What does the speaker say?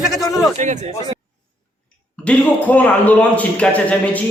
দীর্ঘক্ষণ আন্দোলন, চিৎকার চেঁচামেচি।